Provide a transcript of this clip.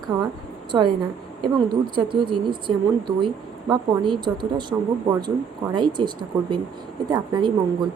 খাওয়া চলে না এবং দুধ জাতীয় জিনিস যেমন দই বা পনির যতটা সম্ভব বর্জন করাই চেষ্টা করবেন, এতে আপনারই মঙ্গল।